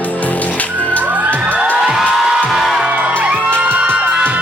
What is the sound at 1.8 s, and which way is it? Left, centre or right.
Music, centre.